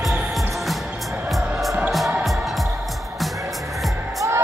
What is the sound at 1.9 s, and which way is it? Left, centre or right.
Music, centre.